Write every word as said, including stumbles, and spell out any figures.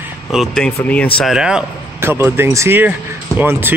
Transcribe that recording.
Little thing from the inside out. A couple of things here. One, two.